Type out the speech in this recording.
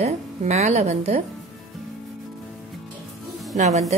மேலே வந்து நான் வந்து